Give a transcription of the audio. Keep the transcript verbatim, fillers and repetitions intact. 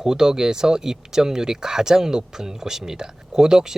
고덕에서 입점률이 가장 높은 곳입니다. 고덕시.